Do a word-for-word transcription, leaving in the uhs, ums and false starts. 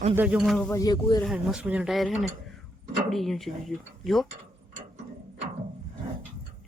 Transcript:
અંદર જો મારા પપ્પા જે કુએર છે, મસ્ત મજાનું ટાયર છે ને, ઉકળી ગયું છે. જો જો.